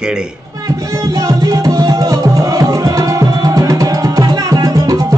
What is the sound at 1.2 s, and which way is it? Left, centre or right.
Music, right.